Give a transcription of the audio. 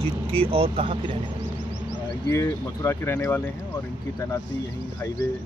की और कहाँ के रहने वाले? ये मथुरा के रहने वाले हैं और इनकी तैनाती यहीं हाईवे।